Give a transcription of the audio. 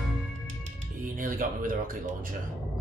He nearly got me with a rocket launcher.